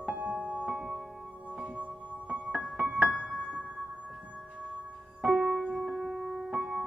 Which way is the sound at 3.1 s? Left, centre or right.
Centre.